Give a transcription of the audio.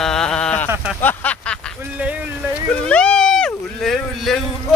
Ulle, ulle, ulle, ulle, ulle.